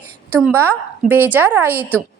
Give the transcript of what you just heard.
ತುಂಬ ಬೇಜಾರಾಯಿತು.